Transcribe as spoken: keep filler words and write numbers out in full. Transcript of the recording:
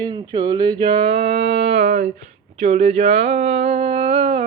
চলে যায়, চলে যায়।